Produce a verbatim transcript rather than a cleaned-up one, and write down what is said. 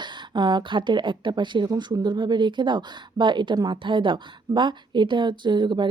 খাটের একটা পাশে এরকম সুন্দরভাবে রেখে দাও, বা এটা মাথায় দাও, বা এটা হচ্ছে।